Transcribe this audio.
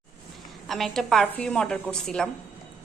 আমি একটা perfume order করছিলাম।